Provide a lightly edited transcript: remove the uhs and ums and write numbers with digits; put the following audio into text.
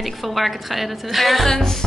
Weet ik veel waar ik het ga editen. Ergens.